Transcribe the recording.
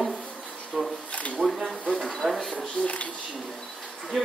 Что сегодня в этом храме совершилось крещение.